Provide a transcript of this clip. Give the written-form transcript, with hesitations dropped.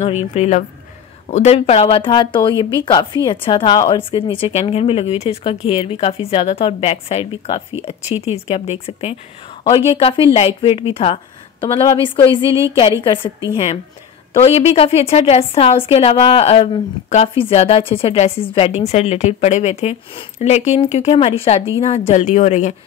Noorin pre love उधर भी पड़ा हुआ था, तो ये भी काफ़ी अच्छा था। और इसके नीचे कैनकैन भी लगी हुई थी, इसका घेर भी काफ़ी ज़्यादा था और बैक साइड भी काफ़ी अच्छी थी इसके, आप देख सकते हैं। और ये काफ़ी लाइट वेट भी था, तो मतलब आप इसको इजीली कैरी कर सकती हैं। तो ये भी काफ़ी अच्छा ड्रेस था। उसके अलावा काफ़ी ज़्यादा अच्छे अच्छे ड्रेसेस वेडिंग से रिलेटेड पड़े हुए थे, लेकिन क्योंकि हमारी शादी ना जल्दी हो रही है।